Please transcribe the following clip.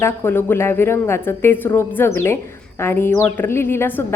दाखवलं गुलाबी रंगाचं, तेच रोप जगले. आणि वॉटर लिलीला सुद्धा.